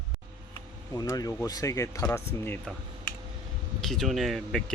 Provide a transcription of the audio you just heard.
오늘 요거 3개 달았습니다. 기존에 몇 개.